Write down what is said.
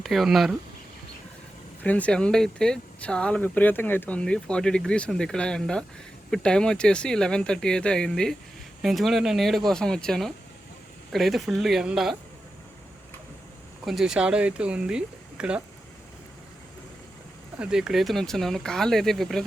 ఉన్నారు ఫ్రెండ్స్. ఎండ అయితే చాలా విపరీతంగా అయితే ఉంది. 40 డిగ్రీస్ ఉంది ఇక్కడ ఎండ. ఇప్పుడు టైం వచ్చేసి 11:30 అయితే అయింది. నేను చూడండి, నీడ కోసం వచ్చాను. ఇక్కడైతే ఫుల్ ఎండ, కొంచెం షాడో అయితే ఉంది ఇక్కడ. అది ఇక్కడైతే నుంచున్నాను. కాళ్ళు అయితే విపరీతంగా.